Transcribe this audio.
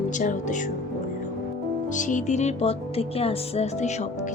সঞ্চার হতে শুরু করলো। সেই দিনের পর থেকে আস্তে আস্তে সব।